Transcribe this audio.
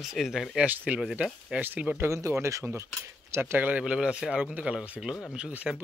এই যে দেখেন অ্যাশ সিলভার, যেটা অ্যাশ সিলভারটা কিন্তু অনেক সুন্দর। চারটা কালার অ্যাভেলেবেল আছে, আরও কিন্তু কালার আছে এগুলো। আমি শুধু স্যাম্পল।